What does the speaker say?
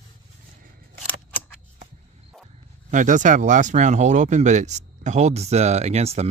Now it does have last round hold open, but it holds against the